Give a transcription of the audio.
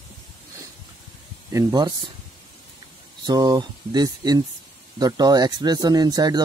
Inverse. So this in the expression inside the